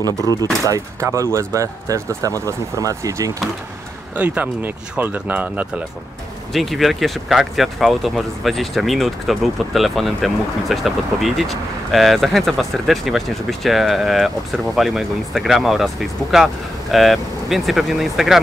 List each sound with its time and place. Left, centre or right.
0.0 s speech: left
1.0 s speech: right
4.2 s speech: right
6.5 s speech: centre